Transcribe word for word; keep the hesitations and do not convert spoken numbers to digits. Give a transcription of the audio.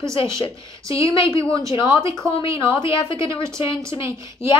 position. So you may be wondering, are they coming? Are they ever gonna return to me? Yeah.